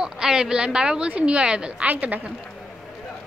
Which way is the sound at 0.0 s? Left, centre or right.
Centre.